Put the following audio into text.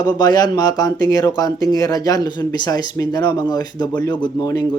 Kababayan, mga kaantingero, kaantingera dyan, Luzon, Visayas, Mindanao, mga OFW, good morning, good.